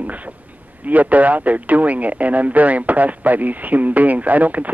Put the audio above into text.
Yet they're out there doing it, and I'm very impressed by these human beings. I don't consider